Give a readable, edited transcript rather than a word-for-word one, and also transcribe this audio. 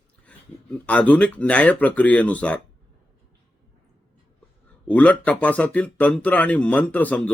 आधुनिक न्याय प्रक्रियेनुसार उलट तपासातील तंत्र आणि मंत्र समजून.